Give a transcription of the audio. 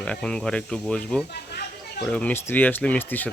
এখন ঘরে একটু বসবো, পরে মিস্ত্রি আসলে মিস্ত্রির সাথে।